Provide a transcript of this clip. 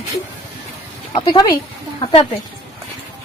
আপনি খাবি হাতে হাতে।